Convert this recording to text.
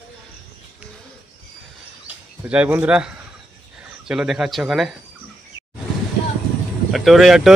তো যাই বন্ধুরা, চলো দেখাচ্ছে ওখানে। অটো রে অটো।